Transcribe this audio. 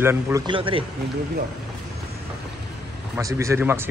90 kilo tadi? 90 kilo. Masih bisa dimaksimalkan.